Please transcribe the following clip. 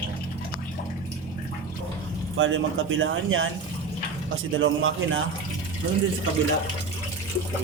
Bali magkabilaan yan kasi dalawang makina, ganun din sa kabila.